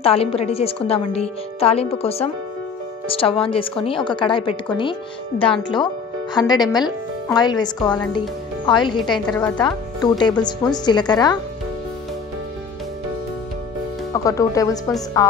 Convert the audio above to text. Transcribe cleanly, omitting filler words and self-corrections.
తాలింపు రెడీ చేసుకుందామండి. తాలింపు కోసం స్టవ్ ఆన్ చేసుకొని ఒక కడాయి పెట్టుకొని దాంట్లో 100 ml oil వేసుకోవాలండి. ఆయిల్ హీట్ అయిన తర్వాత 2 టేబుల్ స్పూన్స్ జీలకర్ర, ఒక 2 టేబుల్ స్పూన్స్.